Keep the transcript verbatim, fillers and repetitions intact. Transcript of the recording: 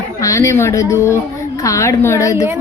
ಆನೆ ಮಾಡೋದು, ಕಾಡು ಮಾಡೋದು.